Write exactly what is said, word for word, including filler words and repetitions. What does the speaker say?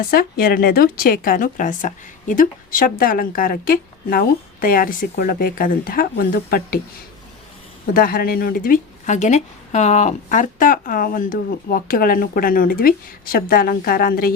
ಎರಡನೇದು ಛೇಕಾನುಪ್ರಾಸ. ಇದು ಶಬ್ದ ಅಲಂಕಾರಕ್ಕೆ ನಾವು ತಯಾರಿಸಿಕೊಳ್ಳಬೇಕಾದಂತಹ ಒಂದು ಪಟ್ಟಿ. ಉದಾಹರಣೆ ನೋಡಿದ್ವಿ, ಹಾಗೆಯೇ ಅರ್ಥ ಒಂದು ವಾಕ್ಯಗಳನ್ನು ಕೂಡ ನೋಡಿದ್ವಿ. ಶಬ್ದ ಅಲಂಕಾರ ಅಂದರೆ.